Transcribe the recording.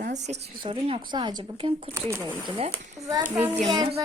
Hiçbir sorun yok. Sadece bugün kutuyla ilgili Zaten videomuz.